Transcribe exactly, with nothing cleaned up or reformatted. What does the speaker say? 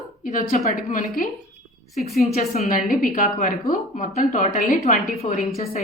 ఇది వచ్చేపటికి మనకి six inches ఉందండి పికాక్ వరకు. మొత్తం totally twenty four inches.